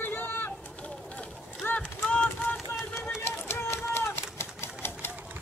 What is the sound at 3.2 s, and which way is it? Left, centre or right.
Typewriter, left.